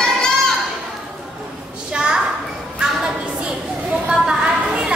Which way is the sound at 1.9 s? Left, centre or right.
Centre.